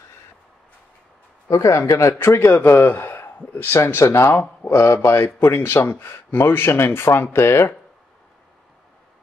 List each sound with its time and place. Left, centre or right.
1.5 s a man's voice: left
4.4 s speech: left
4.7 s a man's voice: left